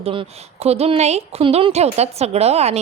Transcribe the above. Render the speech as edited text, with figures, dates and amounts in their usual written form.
खोदून नाही, खुंदून ठेवतात सगळं. आणि.